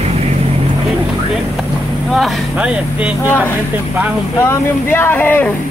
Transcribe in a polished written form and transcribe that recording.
Vaya, sí, que la gente en paz, hombre. Dame un viaje.